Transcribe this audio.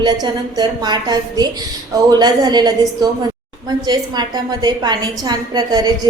ठेवल्याच्या नंतर माठ अगदी ओला झालेला दिसतो, म्हणजेच माठामध्ये पाणी छान प्रकारे.